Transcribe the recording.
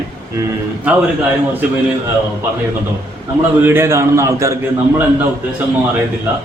ആ ഒരു കാര്യം കുറച്ച് പേര് പറഞ്ഞിരുന്നു കേട്ടോ. നമ്മളെ വീഡിയോ കാണുന്ന ആൾക്കാർക്ക് നമ്മളെന്താ ഉദ്ദേശം എന്നൊന്നും അറിയത്തില്ല.